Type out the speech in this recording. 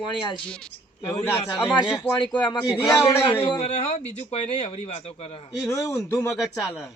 પાણી આલશે? એવું ના ચાલે. અમાર શું પાણી કોઈ આમાં કોકરા ઈની આવડે વાતો કરે હ, બીજું કોઈ નહીં, અવળી વાતો કરે હ. એનું ઊંધું મગજ ચાલે.